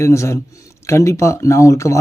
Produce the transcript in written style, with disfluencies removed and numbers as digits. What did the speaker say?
Sir. கண்டிப்பாக நான் உங்களுக்கு.